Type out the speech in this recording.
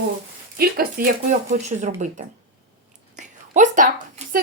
кількості, яку я хочу зробити. Ось так. Все.